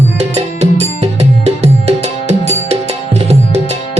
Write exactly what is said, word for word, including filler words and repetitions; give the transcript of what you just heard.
(no speech)